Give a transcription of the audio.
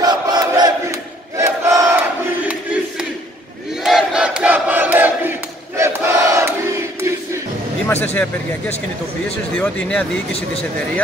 Παλεύει και θα νικήσει! Η Εργατιά παλεύει και θα νικήσει! Είμαστε σε απεργιακές κινητοποιήσεις διότι η νέα διοίκηση της εταιρείας